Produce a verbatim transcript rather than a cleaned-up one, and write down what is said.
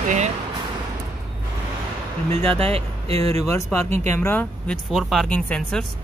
हैं। मिल जाता है reverse parking camera with four parking sensors.